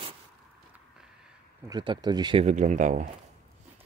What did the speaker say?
Także tak to dzisiaj wyglądało.